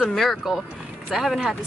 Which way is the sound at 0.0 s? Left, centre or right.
Centre.